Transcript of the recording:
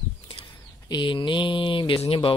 Ini biasanya bawa.